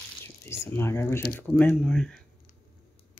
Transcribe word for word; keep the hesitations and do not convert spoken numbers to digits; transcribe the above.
Deixa eu ver se a água já ficou menor.